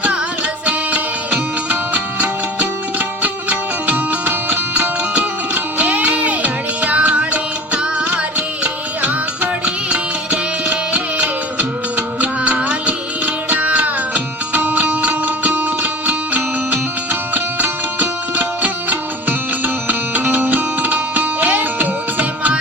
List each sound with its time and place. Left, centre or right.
0.6 s music: right